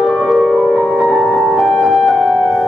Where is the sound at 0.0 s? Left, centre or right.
Centre.